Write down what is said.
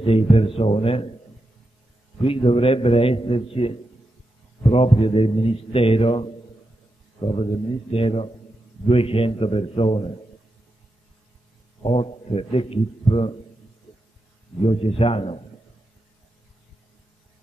6 persone, qui dovrebbero esserci proprio del ministero 200 persone, oltre l'equipe diocesano.